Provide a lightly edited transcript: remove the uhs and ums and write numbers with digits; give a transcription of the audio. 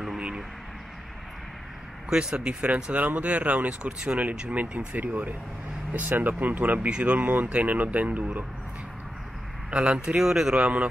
Alluminio. Questa, a differenza della Moterra, ha un'escursione leggermente inferiore, essendo appunto una bici all mountain e non da enduro. All'anteriore troviamo una